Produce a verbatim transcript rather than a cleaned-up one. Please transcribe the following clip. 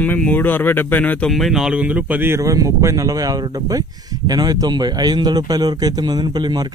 మూడు అరవై డెబ్బై ఎనభై తొంభై నాలుగు వందలు పది ఇరవై ముప్పై నలభై ఆరు డెబ్బై ఎనభై తొంభై ఐదు వందల రూపాయల వరకు అయితే మదనపల్లి మార్కెట్.